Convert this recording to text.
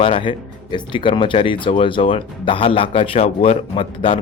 आहे. ST कर्मचारी जवळजवळ 10 लाखाच्या वर मतदान.